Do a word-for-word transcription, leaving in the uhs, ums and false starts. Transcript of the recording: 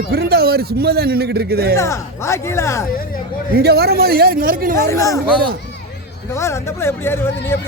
பிருந்தாவாரு சும்மா தான் நின்னுக்கிட்டு இருக்குது. வா கீழே. இங்க வரும்போது ஏறி நறுக்குன்னு வரணும் ரெண்டு பேரும். இங்க வா, அந்த பிள்ளை எப்படி ஏறி வருது, நீ எப்படி?